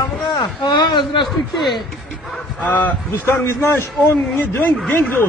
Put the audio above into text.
А, здравствуйте. А, Рустам, не знаешь, он мне деньги должен.